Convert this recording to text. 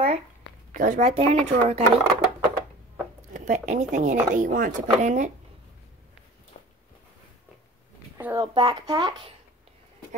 Goes right there in a drawer cubby. You can put anything in it that you want to put in it. There's a little backpack.